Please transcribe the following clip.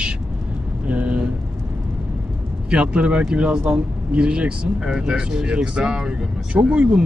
Fiyatları belki birazdan gireceksin. Evet, fiyatı daha uygun mesela. Çok uygun.